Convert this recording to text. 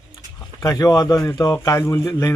કશો વાંધો નહીં, તો કાલ હું લઈને.